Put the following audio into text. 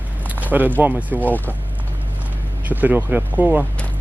Перед вами сівалка чотирьохрядкова.